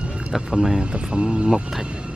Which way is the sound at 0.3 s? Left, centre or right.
Centre.